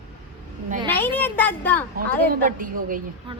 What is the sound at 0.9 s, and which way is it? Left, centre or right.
Speech, centre.